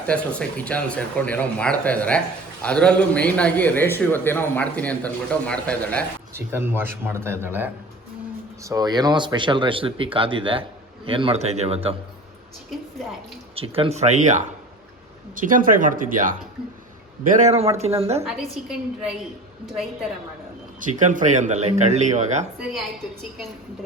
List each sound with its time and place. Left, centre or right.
0.1 s speech: centre
6.3 s a man's voice: centre
13.6 s speech: right
20.8 s speech: right